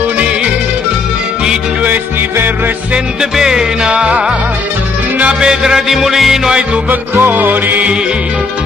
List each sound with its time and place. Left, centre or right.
3.2 s music: centre
3.8 s music: right
5.4 s music: centre
6.9 s music: right